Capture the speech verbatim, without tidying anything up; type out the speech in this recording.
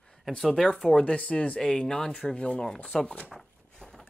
And so therefore, this is a non-trivial normal subgroup.